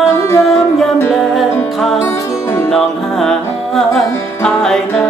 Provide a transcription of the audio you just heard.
งามยามแลงข้างทุ่งหนองหานอาย